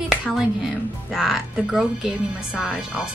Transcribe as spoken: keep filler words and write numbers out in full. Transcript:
Telling him that the girl who gave me massage also